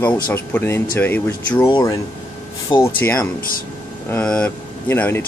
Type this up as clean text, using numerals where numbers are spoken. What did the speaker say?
Volts I was putting into it, it was drawing 40 amps, you know, and it